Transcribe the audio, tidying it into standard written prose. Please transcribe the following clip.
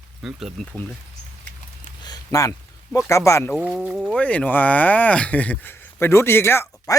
มันเกิดเป็นภูมิเลย นั่นบ่กลับบ้านโอ้ยหนัว ไปดูดอีกแล้วไป